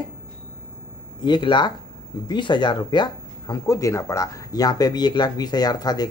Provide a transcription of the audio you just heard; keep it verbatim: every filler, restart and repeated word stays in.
एक लाख बीस हज़ार रुपया हमको देना पड़ा। यहाँ पे भी एक लाख बीस हज़ार था, देख।